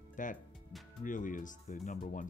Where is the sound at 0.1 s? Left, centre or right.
Left.